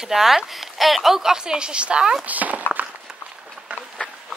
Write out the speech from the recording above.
Gedaan. En ook achter in zijn staart.